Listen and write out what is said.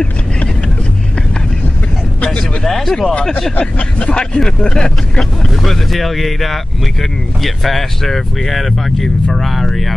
Messing with Sasquatch. Fucking Sasquatch. We put the tailgate up and we couldn't get faster if we had a fucking Ferrari out.